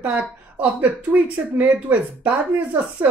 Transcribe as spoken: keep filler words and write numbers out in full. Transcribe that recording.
Impact of the tweaks it made to its battery as a